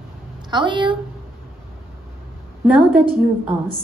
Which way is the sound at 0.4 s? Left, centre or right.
Centre.